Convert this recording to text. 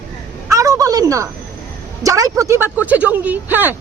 আরো বলেন না, যারাই প্রতিবাদ করছে জঙ্গি। হ্যাঁ।